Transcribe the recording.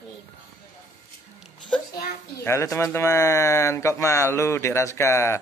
Halo teman-teman, kok malu Dek Raska?